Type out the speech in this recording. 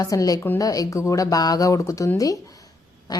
వాసన లేకుండా ఎగ్ కూడా బాగా ఉడుకుతుంది.